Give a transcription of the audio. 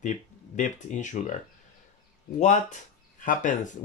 dipped in sugar. What happens?